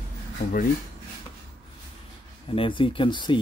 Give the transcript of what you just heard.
Already, and as you can see,